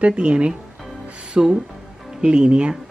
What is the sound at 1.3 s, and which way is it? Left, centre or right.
Speech, centre.